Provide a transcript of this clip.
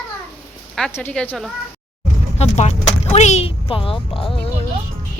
আচ্ছা ঠিক আছে, চলো। ওরে বাবা।